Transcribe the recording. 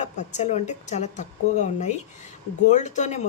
పచ్చలు అంటే చాలా తక్కువగా ఉన్నాయి. గోల్డ్తోనే.